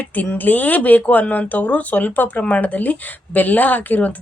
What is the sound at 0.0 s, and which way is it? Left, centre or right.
Speech, left.